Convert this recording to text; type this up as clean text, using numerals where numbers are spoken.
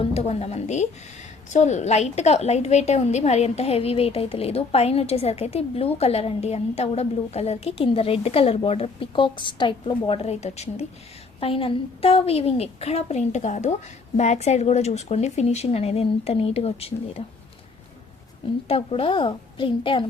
కొంతమంది. సో లైట్గా లైట్ వెయిటే ఉంది, మరి ఎంత హెవీ వెయిట్ అయితే లేదు. పైన వచ్చేసరికి అయితే బ్లూ కలర్ అండి, అంతా కూడా బ్లూ కలర్కి కింద red colour border, peacocks టైప్లో బార్డర్ అయితే వచ్చింది. పైన అంతా వీవింగ్, ఎక్కడా ప్రింట్ కాదు. బ్యాక్ సైడ్ కూడా చూసుకోండి, ఫినిషింగ్ అనేది ఎంత నీట్గా వచ్చింది. ఇది అంతా కూడా ప్రింటే అనమాట.